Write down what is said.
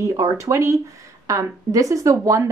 R20. This is the one